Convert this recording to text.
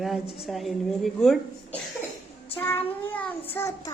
Raj Sahil, very good. Janvi Ansota.